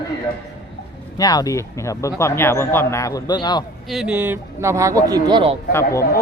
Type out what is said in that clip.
ยาวดีนี่ครับเบิ้งความยาวเบิ้งความหนาพุ่นเบิ้งเอา อีนี่หน้าผากว่าขีดตัวดอก ครับผม